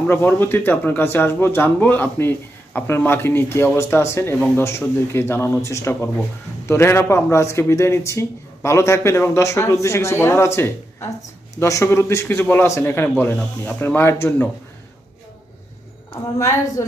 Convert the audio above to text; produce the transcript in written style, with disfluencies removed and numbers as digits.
আমরা পরবর্তীতে আপনার কাছে আসবো, জানবো আপনি আপনার মাকে নিয়ে কি অবস্থা আছেন এবং দর্শকদেরকে জানানোর চেষ্টা করব। তো রেহান আপা, আমরা আজকে বিদায় নিচ্ছি, ভালো থাকবেন। এবং দর্শকের উদ্দেশ্যে কিছু বলার আছে? দর্শকের উদ্দেশ্যে কিছু বলা আছেন এখানে বলেন আপনি আপনার মায়ের জন্য। আমার মায়ের জন্য।